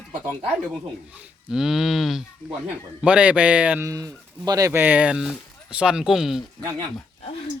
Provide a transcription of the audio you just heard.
ปะตองกายเดี๋ยวบงส่ง อืม บ่อนแห้งก่อน บ่ได้ไปอันซ่อนกุ้ง ย่างย่าง